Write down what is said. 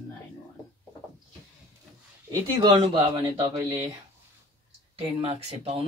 9 1। यति गर्नुभयो भने तपाईँले 10 मार्क्स चाहिँ पाउनु।